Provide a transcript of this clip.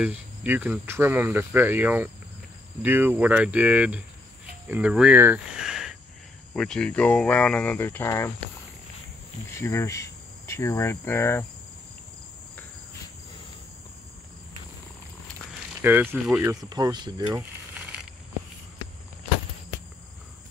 You can trim them to fit. You don't do what I did in the rear, which is go around another time. You see there's two right there. Yeah, this is what you're supposed to do.